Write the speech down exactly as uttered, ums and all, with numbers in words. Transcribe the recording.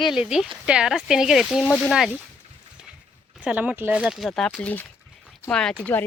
गेले ती त्या रस्त्याने गेले, ती मधून आली. चला म्हटलं, जाता जाता आपली माळाची ज्वारी.